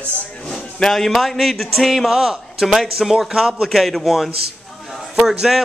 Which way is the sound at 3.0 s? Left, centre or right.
Centre.